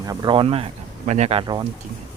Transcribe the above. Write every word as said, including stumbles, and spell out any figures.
ครับร้อนมากครับบรรยากาศร้อนจริง